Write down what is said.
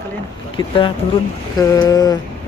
Kalian kita turun ke.